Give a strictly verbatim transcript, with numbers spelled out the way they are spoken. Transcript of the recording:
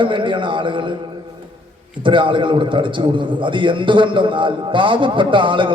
വേണ്ടിയാണ് ആളുകൾ, ഇത്ര ആളുകൾ ഇവിടെ തടിച്ചു കൂടുന്നത്. അത് എന്തുകൊണ്ടെന്നാൽ പാവപ്പെട്ട ആളുകൾ.